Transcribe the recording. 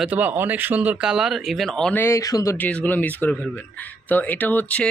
হয়তোবা অনেক সুন্দর কালার, ইভেন অনেক সুন্দর ড্রেসগুলো মিস করে ফেলবেন। তো এটা হচ্ছে।